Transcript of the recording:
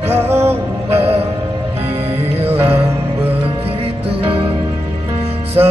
Kau menghilang begitu.